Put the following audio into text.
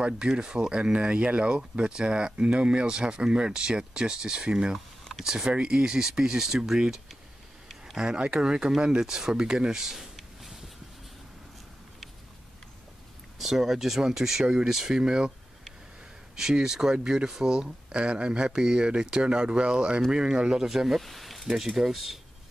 Quite beautiful and yellow, but no males have emerged yet, just this female. It's a very easy species to breed and I can recommend it for beginners. So I just want to show you this female. She is quite beautiful and I'm happy they turned out well. I'm rearing a lot of them up. There she goes.